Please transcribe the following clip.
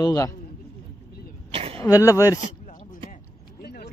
வெளில போயிருச்சு.